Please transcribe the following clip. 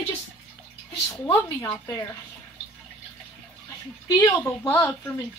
They just love me out there. I can feel the love from